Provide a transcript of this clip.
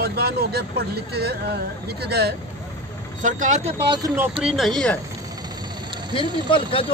नौजवान हो गए, पढ़ लिख गए, सरकार के पास नौकरी नहीं है, फिर भी बल्कि जो।